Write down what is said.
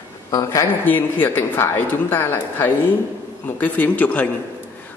Khá ngạc nhiên khi ở cạnh phải chúng ta lại thấy một cái phím chụp hình.